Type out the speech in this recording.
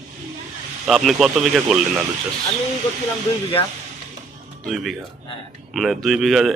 তো আপনি কত বিঘা করলেন আলু চাষ? আমি করছিলাম 2 বিঘা। 2 বিঘা? হ্যাঁ। মানে 2 বিঘা।